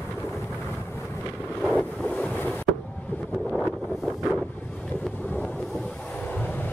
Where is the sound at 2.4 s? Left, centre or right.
Left.